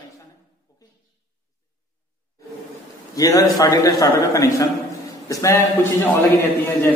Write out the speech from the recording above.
ये है starter starter का कनेक्शन। इसमें कुछ चीजें और लगी रहती है।